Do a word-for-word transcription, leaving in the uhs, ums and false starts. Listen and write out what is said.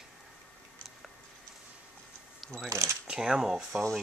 Like a camel foaming.